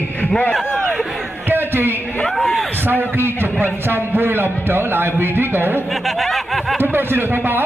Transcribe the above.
Ngồi. Các anh chị sau khi chụp hình xong vui lòng trở lại vị trí cũ. Chúng tôi xin được thông báo.